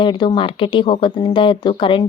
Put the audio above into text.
ಹಿಡಿದು ಮಾರ್ಕೆಟಿಗೆ ಹೋಗೋದ್ರಿಂದ ಹಿಡಿದು ಕರೆಂಟ್.